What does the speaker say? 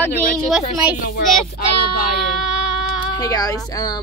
With my sister. I will buy you. Hey guys,